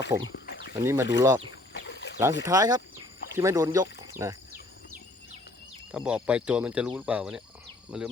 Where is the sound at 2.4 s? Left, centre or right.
Centre.